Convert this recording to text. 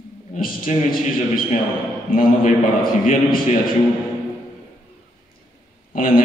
Życzymy Ci, żebyś miał na nowej parafii wielu przyjaciół, ale